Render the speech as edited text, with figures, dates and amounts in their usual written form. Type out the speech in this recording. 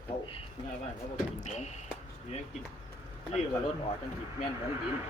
เขาง่ายว่าเขาบ่กินหงส์ ยังกิน เรียกว่ารถออกจังสิแม่นหงส์บิน